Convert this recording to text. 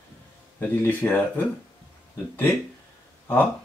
هذه اللي فيها E D A.